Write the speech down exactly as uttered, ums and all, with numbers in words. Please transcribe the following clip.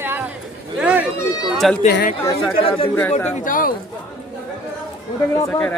चलते हैं, कैसा क्या व्यू रहता है वहाँ का, कैसा क्या।